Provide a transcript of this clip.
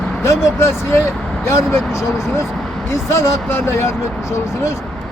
Demokrasiye yardım etmiş olursunuz. İnsan haklarına yardım etmiş olursunuz.